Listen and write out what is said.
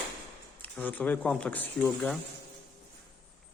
Житловий комплекс Хюгге.